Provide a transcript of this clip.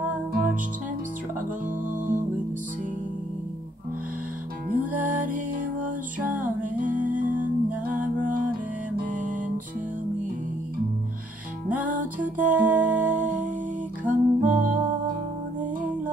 I watched him struggle with the sea. I knew that he was drowning, I brought him into me. Now today, come morning.